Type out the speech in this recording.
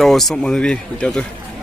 To sob manu bi etia tu.